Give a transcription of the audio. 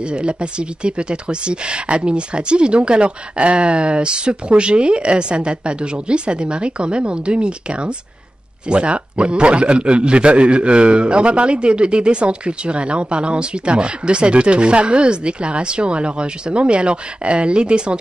La passivité peut être aussi administrative. Et donc, alors, ce projet, ça ne date pas d'aujourd'hui, ça a démarré quand même en 2015. C'est ça. Ouais. On va parler des descentes culturelles, hein. On parlera ensuite de cette fameuse déclaration. Alors justement, mais alors les descentes.